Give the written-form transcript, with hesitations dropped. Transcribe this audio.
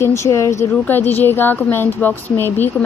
And share ज़रूर कर दीजिएगा। कमेंट बॉक्स में भी।